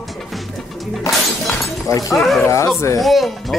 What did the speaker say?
Vai quebrar, Zé.